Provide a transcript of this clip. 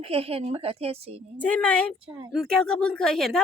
เคยเห็นมะเขือเทศสีนี้ ใช่ไหม ใช่ แก้วก็เพิ่งเคยเห็นถ้า